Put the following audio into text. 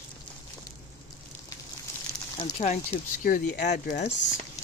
I'm trying to obscure the address.